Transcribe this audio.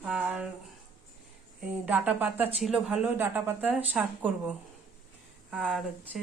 আর এই ডাঁটা পাতা ছিল ভালো, ডাঁটা পাতা শাক করব। আর হচ্ছে।